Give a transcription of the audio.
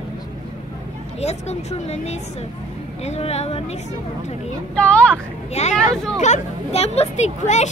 Jetzt kommt schon der nächste. Der soll aber nicht so runtergehen. Doch! Ja, genau so. Komm, der muss den Crash.